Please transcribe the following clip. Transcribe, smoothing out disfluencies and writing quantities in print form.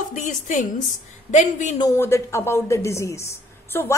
Of these things, then we know that about the disease. So